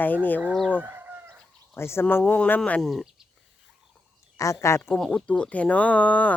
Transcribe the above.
นี่โอ้ ข่อยสมงงน้ำอัน อากาศกรมอุตุแท้นอ